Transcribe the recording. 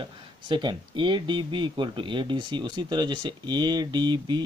Second ADB equal to ADC, उसी तरह जैसे ADB।